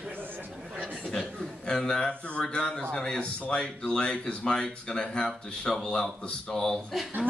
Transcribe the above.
And after we're done, there's going to be a slight delay because Mike's going to have to shovel out the stall.